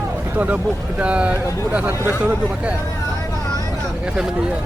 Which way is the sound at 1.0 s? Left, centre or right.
Centre.